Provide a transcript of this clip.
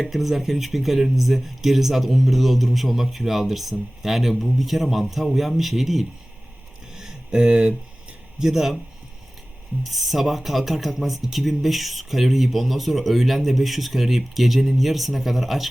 Hakkınız varken 3000 kalorinizi gece saat 11'de doldurmuş olmak kilo aldırsın. Yani bu bir kere mantığa uyan bir şey değil. Ya da sabah kalkar kalkmaz 2500 kalori yiyip ondan sonra öğlen de 500 kalori yiyip gecenin yarısına kadar aç.